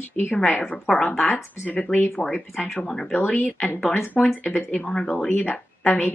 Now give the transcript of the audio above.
You can write a report on that specifically for a potential vulnerability, and bonus points if it's a vulnerability that may